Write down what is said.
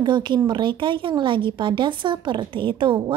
Gokin mereka yang lagi pada seperti itu.